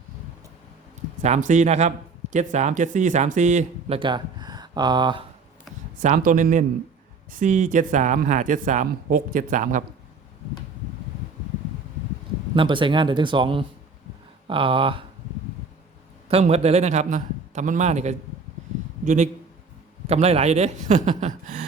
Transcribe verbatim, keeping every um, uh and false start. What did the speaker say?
สามสี่นะครับเจ็ดสามเจ็ดสี่สามสี่แล้วก็ อ่า สามตัวเน้นๆสี่เจ็ดสามห้าเจ็ดสามหกเจ็ดสามครับ นำไปใช้งานได้ทั้งสอง อ่า ทั้งหมดได้เลยนะครับนะทำมันมากนี่ก็ อยู่ใน กำไรหลายอยู่เด้